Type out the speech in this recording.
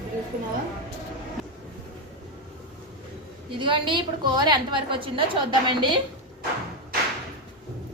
ఇదిగోండి, ఇప్పుడు కూర ఎంతవరకు వచ్చిందో చూద్దామండి.